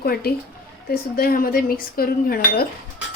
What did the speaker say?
वाटी ते सुद्धा ह्यामध्ये मिक्स करून घेणार आहोत.